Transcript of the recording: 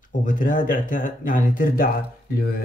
وبترادع يعني تردع.